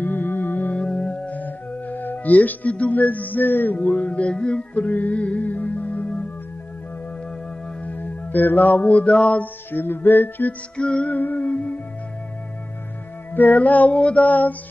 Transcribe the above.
Ești Dumnezeul neînfrânt. Te laud azi și-n veci îți cânt, te laud azi.